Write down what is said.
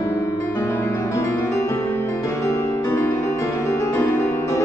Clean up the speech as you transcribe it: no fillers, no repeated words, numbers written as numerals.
(no speech)